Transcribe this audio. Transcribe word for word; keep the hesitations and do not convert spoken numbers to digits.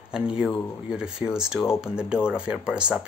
And you, you refuse to open the door of your perception.